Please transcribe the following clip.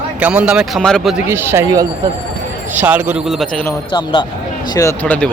কেমন দামে খামার উপযোগী শাহিওয়াল ষাঁড় গরুগুলো বেচা কেনা হচ্ছে, আমরা সে তথ্যটা দেবো।